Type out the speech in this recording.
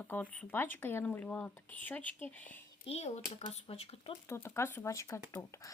Така от собачка, я намалювала такі щочки. І от така собачка тут, тут така собачка тут.